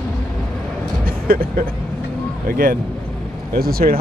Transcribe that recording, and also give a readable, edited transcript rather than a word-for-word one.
Again, doesn't show you.